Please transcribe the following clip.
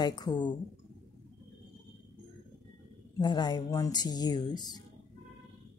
That I want to use.